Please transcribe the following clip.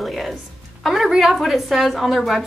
Really is. I'm gonna read off what it says on their website.